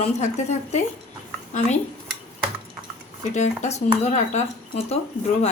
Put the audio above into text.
গরম থাকতে থাকতেই আমি এটা একটা সুন্দর আটার মতো ডো.